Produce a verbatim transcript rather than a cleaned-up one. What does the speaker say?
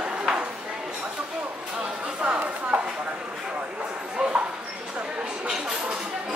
あそこ朝さんじから見てさ、夜さ、そしたら。